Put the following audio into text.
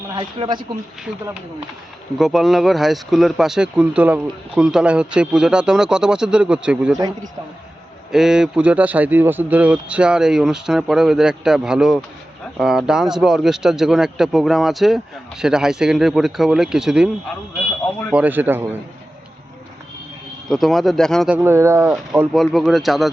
মানে হাই স্কুলের পাশে কুলতলা পুজো কমিটি। গোপালনগর হাই স্কুলের পাশে কুলতলায় হচ্ছে এই পুজোটা। তোমরা কত বছর ধরে করছো এই পুজোটা? 37তম। এই পুজোটা 37 বছর ধরে হচ্ছে। আর এই অনুষ্ঠানের পরেও এদের একটা ভালো ডান্স বা অর্কেস্ট্রার যে কোনো একটা প্রোগ্রাম আছে, সেটা হাই সেকেন্ডারি পরীক্ষা বলে কিছুদিন পরে সেটা হবে। তো তোমাদের দেখানো থাকলো, এরা অল্প অল্প করে চাঁদা।